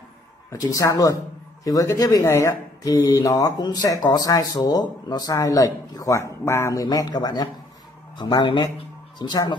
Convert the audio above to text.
Nó chính xác luôn. Thì với cái thiết bị này á, thì nó cũng sẽ có sai số, nó sai lệch khoảng 30 m các bạn nhé. Khoảng 30 m, chính xác nó.